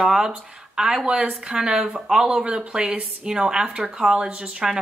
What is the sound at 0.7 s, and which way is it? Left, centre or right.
Speech, centre.